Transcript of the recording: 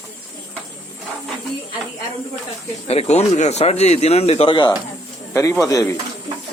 అది ఆ రెండు కూడా కలెక్ట్ చేసుకో. అరే, కోన్ స్టార్ట్ చేయి, తినండి త్వరగా, కరిగిపోతాయి అవి.